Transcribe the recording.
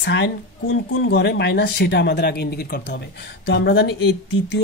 Sign কোন কোন ঘরে মাইনাস সেটা আমাদের আগে ইন্ডিকেট করতে হবে। তো আমরা জানি এই তৃতীয়